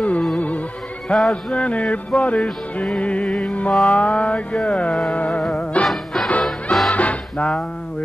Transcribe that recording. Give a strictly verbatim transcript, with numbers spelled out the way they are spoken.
Has anybody seen my gal? Now.